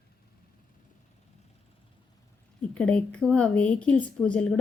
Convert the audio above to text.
ఇక్కడ ఎక్కువ వెహికల్స్ పూజలు కూడా.